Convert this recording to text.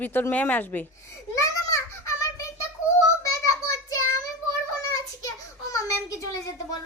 তোর ম্যাম আসবে। না না মা, আমার পেটটা খুব ব্যথা করছে, আমি পড়বো না আজকে। ও মা, ম্যামকে চলে যেতে বলো।